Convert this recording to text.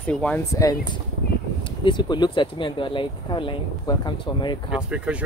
Once, and these people looked at me and they were like, Caroline, welcome to America. It's because